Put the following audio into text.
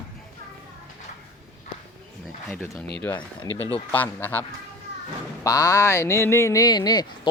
นี่ให้ดูตรงนี้ด้วย อันนี้เป็นรูปปั้นนะครับ ไป นี่นี่นี่นี่